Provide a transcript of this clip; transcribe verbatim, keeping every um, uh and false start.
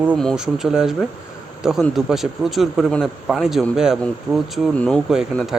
পুরো মৌসুম চলে আসবে, তখন দুপাশে প্রচুর পরিমাণে পানি জমবে এবং প্রচুর নৌকো এখানে থাকবে।